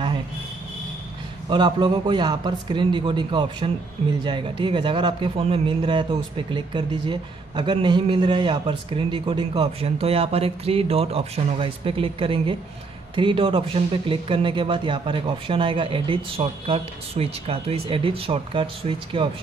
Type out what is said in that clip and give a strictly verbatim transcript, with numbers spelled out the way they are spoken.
है और आप लोगों को यहाँ पर स्क्रीन रिकॉर्डिंग का ऑप्शन मिल जाएगा। ठीक है, अगर आपके फ़ोन में मिल रहा है तो उस पर क्लिक कर दीजिए। अगर नहीं मिल रहा है यहाँ पर स्क्रीन रिकॉर्डिंग का ऑप्शन तो यहाँ पर एक three dot option होगा, इस पर क्लिक करेंगे। Three dot option पे क्लिक करने के बाद यहाँ पर एक ऑप्शन आएगा edit shortcut switch का। तो इस edit shortcut switch के ऑप्शन।